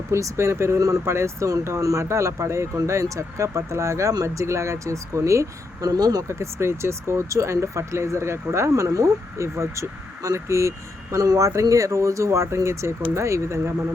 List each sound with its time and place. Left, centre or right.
0.1 s speech: right
4.1 s speech: right
5.8 s speech: right
6.2 s speech: right